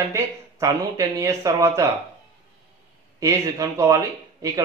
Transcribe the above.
అంటే తను 10 ఇయర్స్ తర్వాత ఏజ్ కనుక్కోవాలి. ఇక్కడ.